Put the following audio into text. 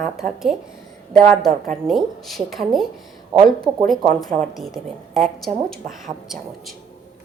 থাকে দেওয়ার দরকার নেই, সেখানে অল্প করে কর্নফ্লাওয়ার দিয়ে দেবেন, 1 চামচ বা হাফ চামচ।